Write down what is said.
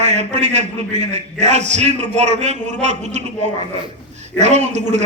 எப்படிங்க கொடுப்பீங்கன்னு gas cylinder போறதே 100 ரூபாய் குத்துட்டு போவாங்க. எவன் வந்து கொடுக்க?